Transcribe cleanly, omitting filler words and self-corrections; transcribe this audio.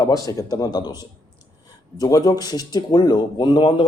আবার সেক্ষেত্রে আপনার দ্বাদশে। যোগাযোগ সৃষ্টি করলেও বন্ধুবান্ধব।